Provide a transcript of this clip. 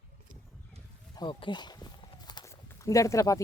Okay, இந்த இடத்துல.